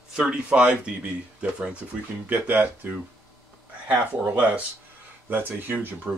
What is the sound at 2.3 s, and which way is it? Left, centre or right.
Speech, right.